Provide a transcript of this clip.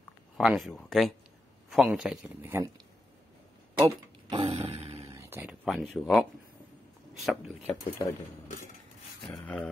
番薯，OK，放在这里面看，哦，在这番薯哦，十度接不到的。